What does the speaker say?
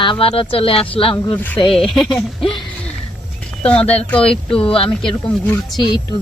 আবারও চলে আসলাম ঘুরতে। তোমাদেরকেও একটু আমি কিরকম ঘুরছি একটু।